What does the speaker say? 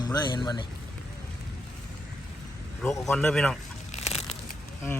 เลยเห็นบ่นี่ ลกออกก่อนเด้อพี่น้อง